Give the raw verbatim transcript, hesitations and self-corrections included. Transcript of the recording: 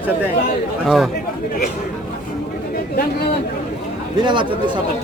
ও। বিনা বাচ্চা।